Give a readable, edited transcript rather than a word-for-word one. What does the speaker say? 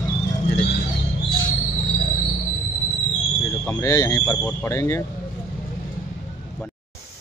ये देखिए, ये जो कमरे हैं यहीं पर वोट पड़ेंगे।